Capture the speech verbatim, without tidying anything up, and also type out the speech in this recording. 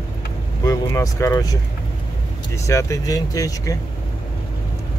Был у нас, короче, десятый день течки.